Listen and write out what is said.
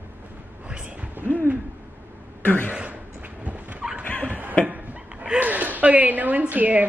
Who is it? Go get it. Okay, no one's here.